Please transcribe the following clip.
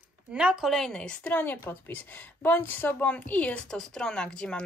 Na kolejnej stronie podpis Bądź sobą i jest to strona, gdzie mamy